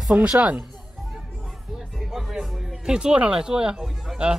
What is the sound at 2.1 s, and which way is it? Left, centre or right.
Music, centre.